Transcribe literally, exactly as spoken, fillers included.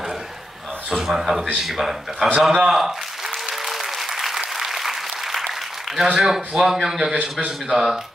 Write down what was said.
어, 소중한 하루 되시기 바랍니다. 감사합니다. 안녕하세요. 부항명 역의 전배수입니다.